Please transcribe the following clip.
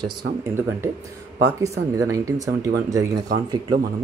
చేస్తున్నాం. ఎందుకంటే పాకిస్తాన్ మీద 1971 జరిగిన కాన్ఫ్లిక్ట్లో మనము